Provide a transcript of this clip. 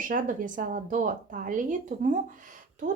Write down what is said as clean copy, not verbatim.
Вже дов'язала до талії, тому тут.